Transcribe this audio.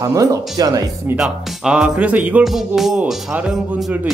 감은 없지 않아 있습니다. 그래서 이걸 보고 다른 분들도